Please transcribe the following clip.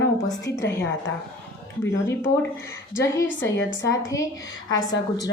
ઉપસ્થિત રહ્યા હતા. બ્યુરો રિપોર્ટ, ઝહીર સૈયદ સાથે આશા ગુજરાત.